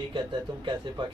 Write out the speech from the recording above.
कहता है तुम कैसे।